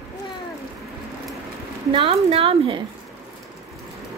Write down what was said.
नाम नाम है।